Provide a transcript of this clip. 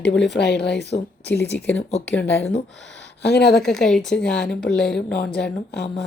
അടിപൊളി ഫ്രൈഡ് റൈസും ചില്ലി ചിക്കനും ഒക്കെ ഉണ്ടായിരുന്നു. അങ്ങനെ അതൊക്കെ കഴിച്ച് ഞാനും പിള്ളേരും നോൺ ചേട്ടനും അമ്മ.